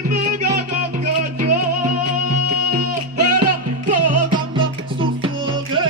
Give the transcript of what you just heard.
Che.